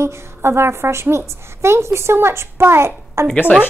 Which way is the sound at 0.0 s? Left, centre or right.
Right.